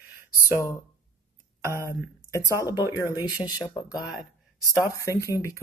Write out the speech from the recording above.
So it's all about your relationship with God. Stop thinking because